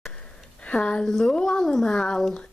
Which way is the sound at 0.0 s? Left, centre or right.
Centre.